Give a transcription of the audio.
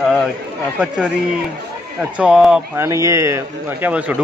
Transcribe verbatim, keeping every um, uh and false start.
कचौरी, chop आणि ये क्या बोलते.